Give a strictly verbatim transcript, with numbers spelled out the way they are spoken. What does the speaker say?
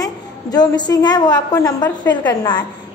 जो मिसिंग है वो आपको नंबर फिल करना है।